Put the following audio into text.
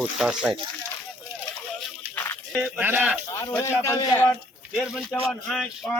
66. 50, 55, 13 55, 60.